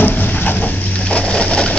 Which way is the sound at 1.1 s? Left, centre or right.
Left.